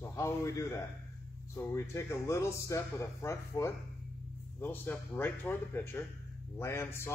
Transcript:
So how will we do that? So we take a little step with a front foot, little step right toward the pitcher, land soft.